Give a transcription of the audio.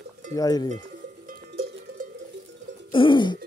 Yayılıyor.